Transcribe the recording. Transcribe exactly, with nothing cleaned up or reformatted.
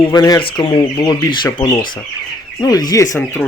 Венгерському було більше поноса. Ну, є он.